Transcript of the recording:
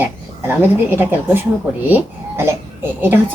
1। তাহলে আমরা যদি এটা ক্যালকুলেশন করি, তাহলে এটা হচ্ছে।